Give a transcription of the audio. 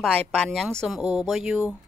บายปานหยัง ส้มโอบ่อยู่